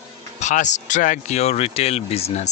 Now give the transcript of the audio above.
Fast track your retail business.